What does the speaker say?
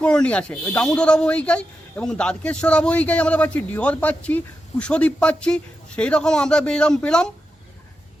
পুষ্করণী আছে ওই দামোদর অববাহিকায় এবং দ্বারকেশ্বর অববাহিকায় আমরা পাচ্ছি ডিহর পাচ্ছি, কুশদ্বীপ পাচ্ছি। সেই রকম আমরা পেলাম।